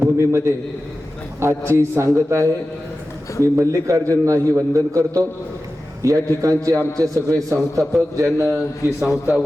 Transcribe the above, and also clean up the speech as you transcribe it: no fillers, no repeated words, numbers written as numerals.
भूमीमध्ये आजची सांगत आहे. मी मल्लिकार्जुनाही वंदन करतो. या ठिकाणचे आमचे सगळे संस्थापक, ज्यांना ही संस्था.